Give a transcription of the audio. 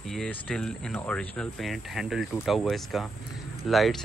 ये still in original paint, handle टूटा हुआ है इसका, लाइट्स।